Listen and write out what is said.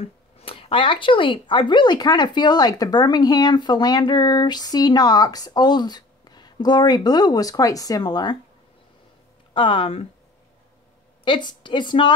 I really kind of feel like the Birmingham Philander C. Knox Old Glory Blue was quite similar. It's not